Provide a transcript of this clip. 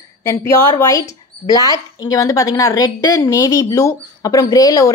Then pure white, black, இங்கே வந்து பார்த்தீங்கன்னா red, navy blue, அப்புறம் கிரேல.